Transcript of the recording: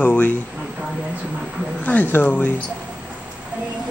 Zoe. Hi, Zoe.